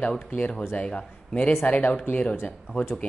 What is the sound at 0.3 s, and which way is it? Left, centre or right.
Speech, left.